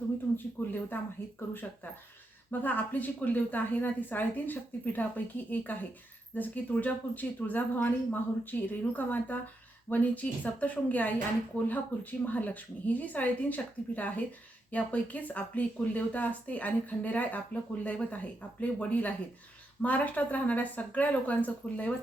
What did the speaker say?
तुम्ही तुमची कुलदेवता माहीत करू शकता. बघा, आपली जी कुलदेवता आहे ना, ती 3.5 शक्तिपीठापैकी एक आहे. जसं की तुळजापूरची तुळजाभवानी, माहूरची रेणुका माता, वणीची सप्तशृंगी आई आणि कोल्हापूरची महालक्ष्मी. ही जी 3.5 शक्तिपीठं आहेत यापैकीच आपली कुलदेवता असते आणि खंडेराय आपलं कुलदैवत आहे, आपले वडील आहेत. महाराष्ट्रात राहणाऱ्या सगळ्या लोकांचं कुलदैवत.